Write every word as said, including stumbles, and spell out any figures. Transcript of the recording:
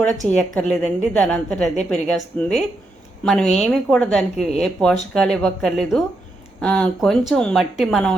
కూడా చేయక్కర్లేదండి, దాని అంతట అదే పెరిగేస్తుంది. మనం ఏమీ కూడా దానికి ఏ పోషకాలు ఇవ్వక్కర్లేదు. కొంచెం మట్టి మనం.